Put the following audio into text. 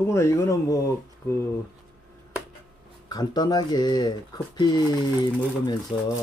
이거는 뭐 간단하게 커피 먹으면서.